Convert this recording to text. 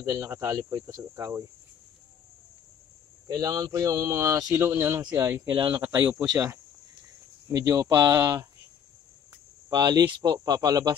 Dahil nakatali po ito sa kahoy. Kailangan po yung mga silo niya ng CI, kailangan nakatayo po siya. Medyo paalis po, papalabas.